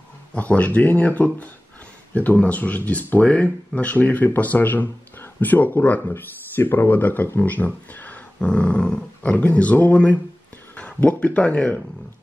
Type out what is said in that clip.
Охлаждение тут. Это у нас уже дисплей на шлейфе посажен. Все аккуратно, все провода как нужно организованы. Блок питания.